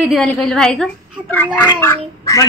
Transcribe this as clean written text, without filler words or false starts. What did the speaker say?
ଦିୱାଲି କହିଲୁ ଭାଇକୁ।